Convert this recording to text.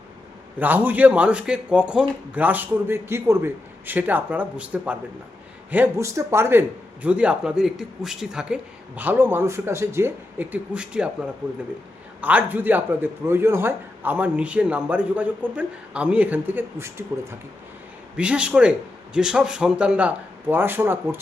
রাহু যে মানুষকে কখন গ্রাস করবে, কি করবে, সেটা আপনারা বুঝতে পারবেন না। হ্যাঁ, বুঝতে পারবেন যদি আপনাদের একটি কুষ্টি থাকে, ভালো মানুষের কাছে যে একটি কুষ্টি আপনারা করে নেবেন। আর যদি আপনাদের প্রয়োজন হয় আমার নিচের নাম্বারে যোগাযোগ করবেন, আমি এখান থেকে কুষ্টি করে থাকি। বিশেষ করে যেসব সন্তানরা পড়াশোনা করছে।